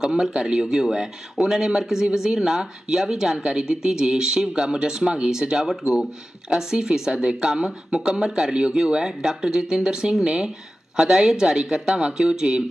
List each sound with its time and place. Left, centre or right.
0.0 s speech: centre